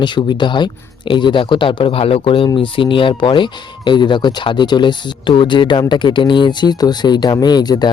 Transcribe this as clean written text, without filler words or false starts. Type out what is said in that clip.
সুবিধা হয়। এই যে দেখো, তারপরে ভালো করে মিশিয়ে নেওয়ার পরে এই যে দেখো ছাদে চলে এসেছি। তো যে ড্রামটা কেটে নিয়েছি, তো সেই ড্রামে এই যে।